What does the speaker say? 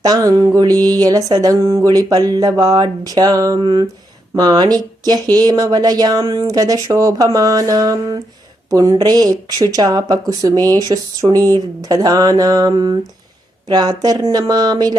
मुक्ताङ्गुलीयलसदङ्गुलिपल्लवाढ्यां माणिक्यहेमवलयां गदशोभमानां पुण्ड्रेक्षु चापकुसुमेषु सृणीर्दधानां प्रातर्नमामि।